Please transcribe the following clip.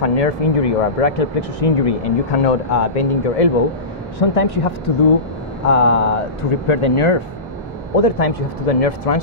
A nerve injury or a brachial plexus injury and you cannot bend in your elbow, sometimes you have to do to repair the nerve. Other times you have to do a nerve transfer.